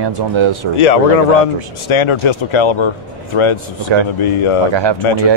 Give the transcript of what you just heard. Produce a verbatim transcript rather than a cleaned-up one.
On this, or yeah, we're going to run adapters? Standard pistol caliber threads. It's Okay. going to be uh, like a half metric.